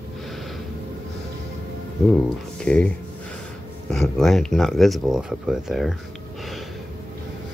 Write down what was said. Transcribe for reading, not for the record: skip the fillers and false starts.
Ooh, okay. Land not visible if I put it there.